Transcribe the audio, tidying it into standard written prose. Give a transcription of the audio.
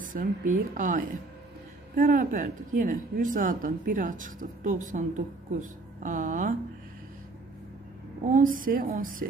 1A-ya. Bərabərdir. Yenə 100A-dan 1A çıxdıq. 99A. 10C, 10C.